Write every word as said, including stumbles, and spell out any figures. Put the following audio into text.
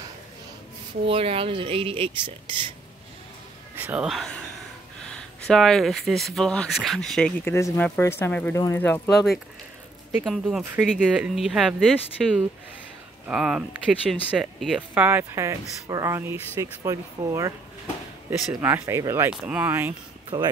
four dollars and eighty-eight cents. So sorry if this vlog's kind of shaky, because this is my first time ever doing this out public. I think I'm doing pretty good. And you have this too, um, kitchen set. You get five packs for only six forty-four. This is my favorite, like the wine collection.